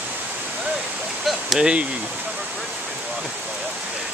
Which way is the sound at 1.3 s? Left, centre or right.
Centre.